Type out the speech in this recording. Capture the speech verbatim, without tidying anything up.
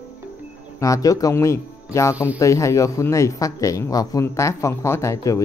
Nò trước công nguyên do công ty Tiger Funny phát triển và Funtap phân phối tại thị trường.